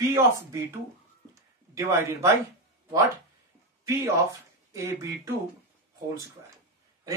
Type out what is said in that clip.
P of B2 divided by what? P of AB2 whole square.